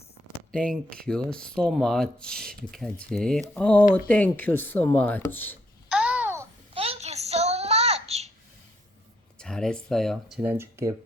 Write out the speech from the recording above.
Thank you so much. 이렇게 하지. Oh, thank you so much. Oh, thank you so much. 잘했어요. 지난주께.